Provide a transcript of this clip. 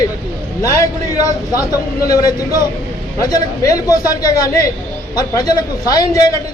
నాయకుడు ఈ రాష్ట్రంలో ఎవరైతుందో ప్రజలకు మేలు కోసానికే కానీ మరి ప్రజలకు సాయం చేయాలంటే.